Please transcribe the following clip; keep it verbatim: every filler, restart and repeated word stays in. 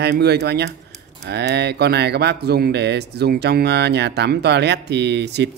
hai mươi các bác nhá. Đấy, con này các bác dùng để dùng trong nhà tắm toilet thì xịt.